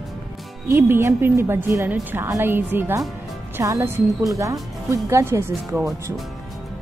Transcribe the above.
ఈ బియ్యం పిండి బజ్జీలను చాలా ఈజీగా, చాలా సింపుల్గా, క్విక్గా చేసేసుకోవచ్చు.